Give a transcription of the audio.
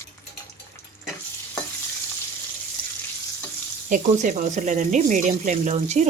ఎక్కువసేపు అవసరం లేదండి, మీడియం ఫ్లేమ్లో ఉంచి.